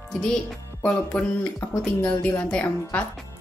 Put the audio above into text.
Jadi walaupun aku tinggal di lantai 4,